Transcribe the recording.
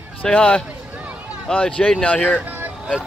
Say hi. Hi, Jaden out here at